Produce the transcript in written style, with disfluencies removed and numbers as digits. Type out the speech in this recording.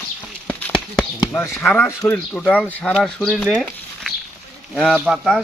মানে সারা শরীর, টোটাল সারা শরীরে বাতাস।